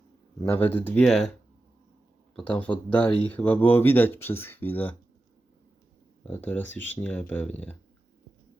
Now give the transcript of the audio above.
Nawet dwie, bo tam w oddali chyba było widać przez chwilę. Ale teraz już nie pewnie.